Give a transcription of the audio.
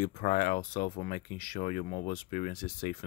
We pride ourselves on making sure your mobile experience is safe.